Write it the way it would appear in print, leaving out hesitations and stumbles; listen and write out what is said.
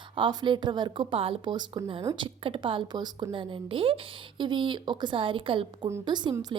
Half litre వరకు పాలు పోసుకున్నాను, చిక్కటి పాలు పోసుకున్నానండి. ఇవి ఒకసారి కలుపుకుంటూ సిమ్